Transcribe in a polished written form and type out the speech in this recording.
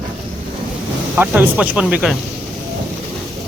2855 बिका है.